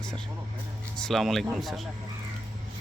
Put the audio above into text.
Sir, আসসালামু আলাইকুম sir.